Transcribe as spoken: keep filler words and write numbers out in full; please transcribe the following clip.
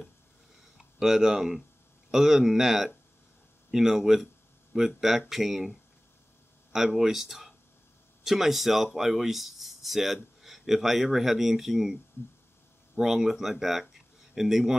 But um, other than that, you know, with, with back pain, I've always, to myself, I always said, if I ever had anything wrong with my back and they wanted